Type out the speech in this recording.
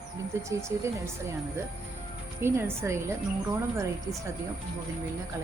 ബിന്ദു ചേച്ചിയുടെ നഴ്സറിയാണിത്. ഈ നഴ്സറിയിൽ 100ഓളം വെറൈറ്റീസിലധികം ബോഗൻവില്ല.